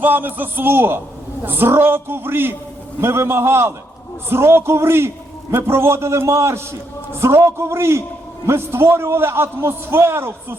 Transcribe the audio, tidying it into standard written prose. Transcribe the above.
Вами заслуга. З року в рік ми вимагали, з року в рік ми проводили марші, з року в рік ми створювали атмосферу в